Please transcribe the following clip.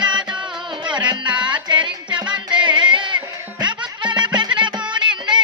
కాదు ఓరన్నా ఆచరించమందే. ప్రభుత్వమే ప్రతినబూనిందే.